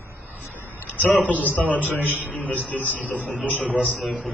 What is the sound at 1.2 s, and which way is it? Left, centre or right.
Speech, left.